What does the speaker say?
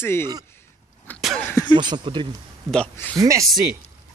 Ovo sam podrignul. Da. Messi!